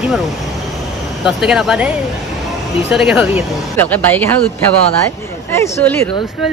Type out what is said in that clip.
দিম আৰু 10 টকা নাপা দেই, 200 টকা ভাবি আছো। ভালকে বাইক এখন উঠিব পোৱা নাই। এই চলি ৰ'লছ।